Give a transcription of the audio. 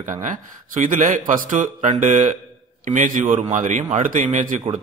இருக்காங்க. ஸோ இதில் ஃபஸ்ட்டு ரெண்டு இமேஜ் ஒரு மாதிரியும் அடுத்த இமேஜ் கொடுத்து.